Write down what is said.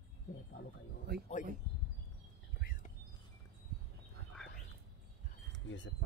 El palo cayó. Oiga. Y ese palo.